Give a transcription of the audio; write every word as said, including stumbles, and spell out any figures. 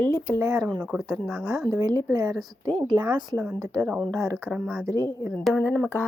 வெள்ளி பிள்ளையார் ஒன்று கொடுத்துருந்தாங்க. அந்த வெள்ளி பிள்ளையாரை சுற்றி கிளாஸில் வந்துட்டு ரவுண்டாக இருக்கிற மாதிரி இருந்து வந்து நம்ம.